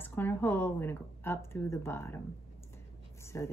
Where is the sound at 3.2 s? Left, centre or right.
Centre.